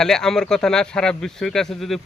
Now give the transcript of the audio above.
খালি আমার কথা না, সারা বিশ্বের কাছে যদি।